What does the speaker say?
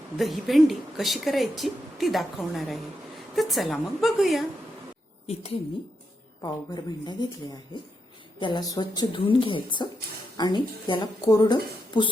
दही भेंडी कशी करायची ती दाखवणार आहे. तर चला मग बघूया. इथे मी पावभर भेंड्या घेतल्या आहे. याला स्वच्छ धुवून घ्यायचं आणि याला कोरडं पुसून.